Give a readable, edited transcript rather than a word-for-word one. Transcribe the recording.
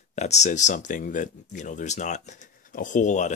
That says something that, you know, there's not a whole lot of